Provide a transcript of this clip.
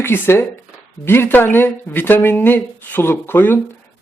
ise bir tane vitaminli suluk koyun.